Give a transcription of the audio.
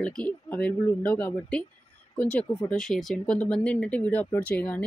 వాళ్ళకి అవైలబుల్ ఉండవు కాబట్టి కొంచెం ఎక్కువ ఫొటోస్ షేర్ చేయండి. కొంతమంది ఏంటంటే వీడియో అప్లోడ్ చేయగానే.